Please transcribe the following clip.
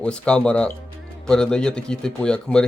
Ось камера передає такий типу як.